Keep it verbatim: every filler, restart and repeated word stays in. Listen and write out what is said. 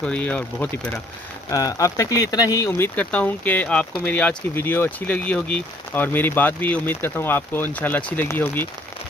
हो रही है और बहुत ही प्यारा। अब तक के लिए इतना ही। उम्मीद करता हूँ कि आपको मेरी आज की वीडियो अच्छी लगी होगी और मेरी बात भी उम्मीद करता हूँ आपको इंशाल्लाह अच्छी लगी होगी।